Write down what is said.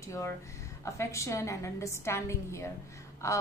Your affection and understanding here.